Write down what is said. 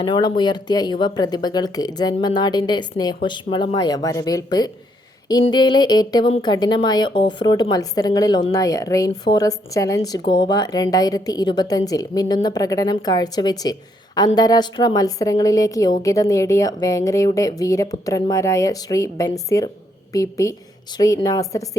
വാനോളമുയർത്തിയ യുവപ്രതിഭകൾക്ക് ജന്മനാടിന്റെ സ്നേഹോഷ്മളമായ വരവേൽപ്പ്. ഇന്ത്യയിലെ ഏറ്റവും കഠിനമായ off road മത്സരങ്ങളിലൊന്നായ rain forest challenge Goa 2025-ൽ മിന്നുന്ന പ്രകടനം കാഴ്ചവെച്ച് അന്താരാഷ്ട്ര മത്സരങ്ങളിലേക്ക് യോഗ്യത നേടിയ വേങ്ങരയുടെ വീരപുത്രന്മാരായ Shri Banseer PP, Shri Nasar C.